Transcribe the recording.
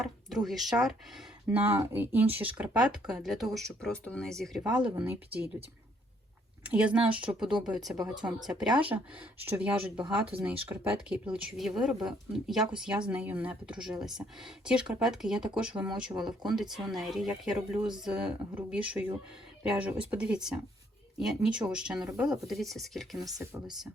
Другий шар на інші шкарпетки, для того, щоб просто вони зігрівали, вони підійдуть. Я знаю, що подобається багатьом ця пряжа, що в'яжуть багато з неї шкарпетки і плечові вироби. Якось я з нею не подружилася. Ті шкарпетки я також вимочувала в кондиціонері, як я роблю з грубішою пряжею. Ось подивіться, я нічого ще не робила, подивіться, скільки насипалося.